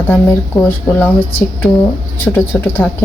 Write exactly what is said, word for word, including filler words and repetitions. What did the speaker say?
বাদামের কোষগুলো হচ্ছে একটু ছোট ছোট থাকে।